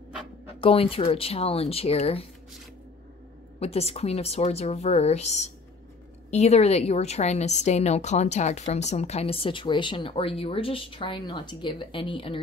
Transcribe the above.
Going through a challenge here with this Queen of Swords reverse. Either that you were trying to stay no contact from some kind of situation, or you were just trying not to give any energy.